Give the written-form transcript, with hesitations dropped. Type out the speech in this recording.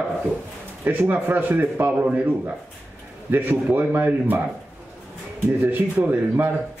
Es una frase de Pablo Neruda, de su poema El mar. Necesito del mar.